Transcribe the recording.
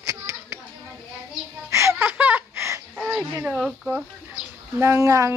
Ay, Ginoo ko. Nangang.